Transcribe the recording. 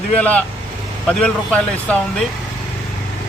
10,000 రూపాయలు ఇస్తూ ఉంది.